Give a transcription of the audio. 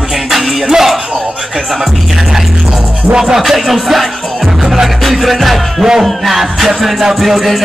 Can't be alone, cause I'ma be in the night. Walk out, take no sight. Coming like a thief in the night. Whoa, now step in the building.